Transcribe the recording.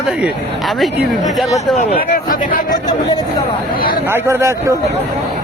দেখি আমি কি বিচার করতে পারবো? হাই করে দাও একটু।